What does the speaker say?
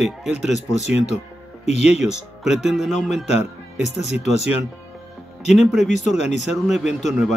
El 3%, y ellos pretenden aumentar esta situación. Tienen previsto organizar un evento en Nueva